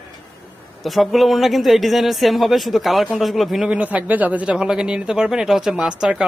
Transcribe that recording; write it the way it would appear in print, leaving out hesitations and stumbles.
তো সবগুলো ওড়না কিন্তু এই ডিজাইনের সেম হবে, শুধু কালার কন্ট্রাস্ট গুলো ভিন্ন ভিন্ন থাকবে। যাদের যেটা ভালো লাগে নিয়ে নিতে পারবেন। এটা হচ্ছে মাস্টার।